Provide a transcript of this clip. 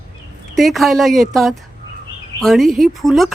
ते खायला येतात आणि ही फुलं.